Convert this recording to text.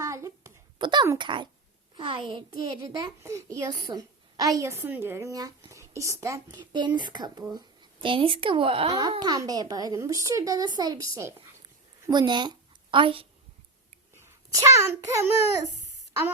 Kalp. Bu da mı kalp? Hayır, diğeri de yosun. Ay yosun diyorum ya. İşte deniz kabuğu. Deniz kabuğu. Aa. Ama pembeye boyadım. Bu şurada da sarı bir şey var. Bu ne? Ay. Çantamız. Ama